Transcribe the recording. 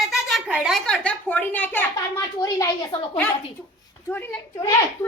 હતા ત્યાં ઘડાએ તો અડધા ફોડી નાખ્યા. તાર માં ચોરી લાવી હશે લોકો ત્યાંથી. ચોરી લઈ, ચોરી. એ તું.